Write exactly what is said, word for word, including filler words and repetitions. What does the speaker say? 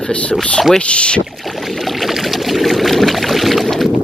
First little swish.